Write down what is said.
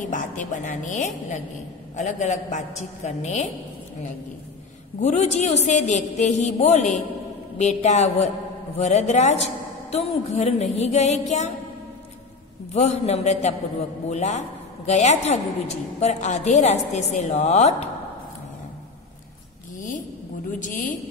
बातें बनाने लगे, अलग अलग बातचीत करने लगे। गुरुजी उसे देखते ही बोले, बेटा वरदराज, तुम घर नहीं गए क्या? वह नम्रतापूर्वक बोला, गया था गुरुजी, पर आधे रास्ते से लौट आया। गुरुजी।